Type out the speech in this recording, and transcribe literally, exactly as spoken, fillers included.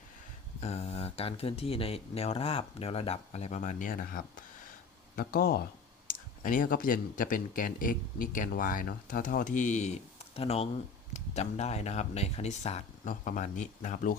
การเคลื่อนที่ในแนวราบแนวระดับอะไรประมาณนี้นะครับ แล้วก็ อันนี้ก็เป็นจะเป็นแกน x นี่แกน y เนาะเท่าเท่าที่ถ้าน้องจำได้นะครับในคณิตศาสตร์เนาะประมาณนี้นะครับรู้